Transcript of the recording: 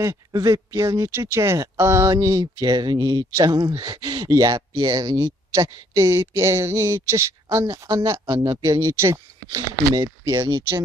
Wy pierniczycie, oni pierniczą. Ja pierniczę, ty pierniczysz, on, ona, ono pierniczy. My pierniczymy.